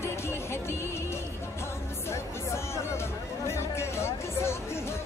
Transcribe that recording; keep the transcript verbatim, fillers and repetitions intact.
है दी। हम सब सारे मिलके एक साथ।